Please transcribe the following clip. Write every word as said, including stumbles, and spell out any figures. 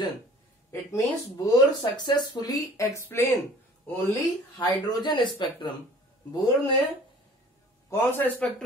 It means Bohr successfully explain only hydrogen spectrum. Bohr ने कौन सा spectrum?